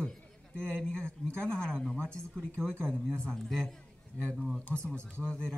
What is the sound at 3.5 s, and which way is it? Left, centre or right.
A man's voice, centre.